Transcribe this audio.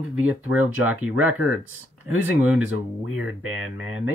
Via Thrill Jockey Records. Oozing Wound is a weird band, man.